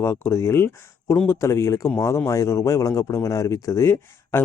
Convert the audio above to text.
வாக்குறுதியில் குடும்பத் தலைவிகளுக்கு மாதம் 1000 ரூபாய் வழங்கப்படும் என அறிவித்தது. அது.